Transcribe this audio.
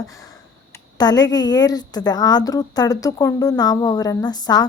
ತಲೆಗೆ ಏರಿರ್ತದೆ. ಆದರೂ ತಡೆದುಕೊಂಡು ನಾವು ಅವರನ್ನು.